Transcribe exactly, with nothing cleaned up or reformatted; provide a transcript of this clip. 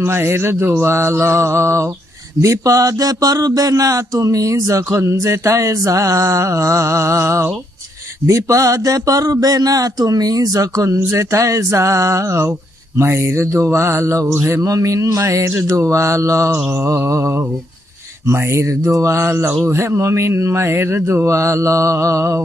মায়ের দোয়া লও। বিপদে পড়বে না তুমি যখন যেটায় যাও, বিপদে পড়বে না তুমি যখন যেটায় যাও। মায়ের দোয়া লও হে মমিন, মায়ের দোয়া লও, মায়ের দোয়া লও হে মমিন, মায়ের দোয়া লও।